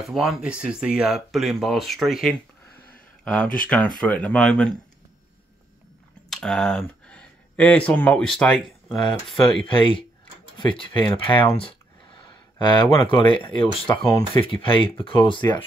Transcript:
Everyone, this is the bullion bars streaking. I'm just going through it at the moment. It's on multistake, 30p, 50p and a pound. When I got it, it was stuck on 50p because the